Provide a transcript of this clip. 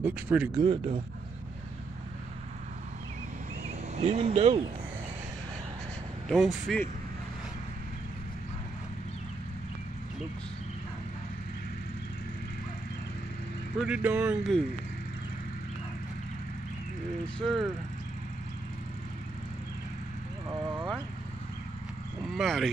Looks pretty good though. Even though don't fit, looks pretty darn good. Yes, sir. All right. I'm out of here.